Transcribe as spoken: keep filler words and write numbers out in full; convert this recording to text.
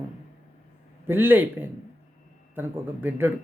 పెళ్ళి అయిపోయింది, తనకు ఒక బిడ్డడు.